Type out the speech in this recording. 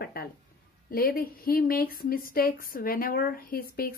పెట్టాలి. లేదు, he makes mistakes whenever he speaks.